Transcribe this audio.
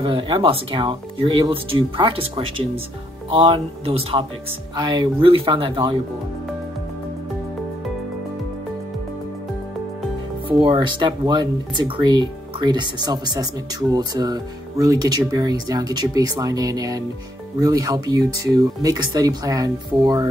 An Amboss account, you're able to do practice questions on those topics. I really found that valuable. For step one, it's a great, great self-assessment tool to really get your bearings down, get your baseline in, and really help you to make a study plan for